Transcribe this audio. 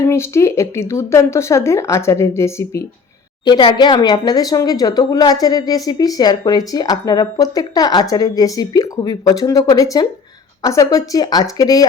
মিষ্টি একটি দুর্দান্ত স্বাদের আচারের রেসিপি। এর আগে আমি আপনাদের সঙ্গে যতগুলো আচারের রেসিপি শেয়ার করেছি, আপনারা প্রত্যেকটা আচারের রেসিপি খুবই পছন্দ করেছেন। আশা করছি আজকের এই